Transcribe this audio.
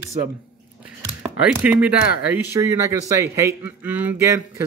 Some. Are you kidding me, Dad? Are you sure you're not gonna say hey again? Because